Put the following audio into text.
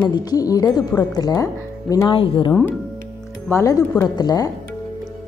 சன்னதிக்கு இடது புறத்தில் விநாயகரும் வலது புறத்தில்.